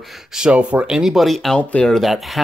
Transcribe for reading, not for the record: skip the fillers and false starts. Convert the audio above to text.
So for anybody out there that